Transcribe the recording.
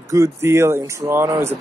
Good deal in Toronto is